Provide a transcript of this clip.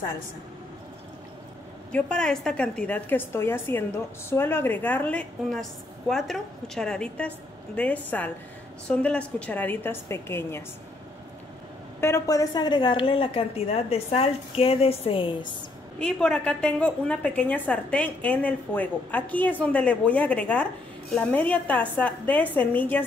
Salsa. Yo para esta cantidad que estoy haciendo suelo agregarle unas 4 cucharaditas de sal. Son de las cucharaditas pequeñas. Pero puedes agregarle la cantidad de sal que desees. Y por acá tengo una pequeña sartén en el fuego. Aquí es donde le voy a agregar la media taza de semillas.